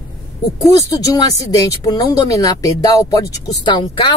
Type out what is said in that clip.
O custo de um acidente por não dominar pedal pode te custar um carro.